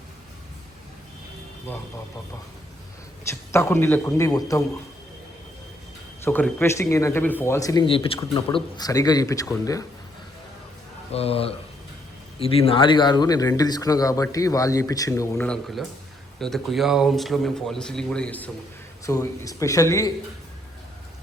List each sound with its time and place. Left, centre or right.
3.2 s a man's voice: centre
6.2 s a man's voice: centre
11.1 s a man's voice: left